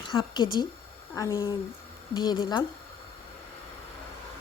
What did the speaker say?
Half KG আমি দিয়ে দিলাম।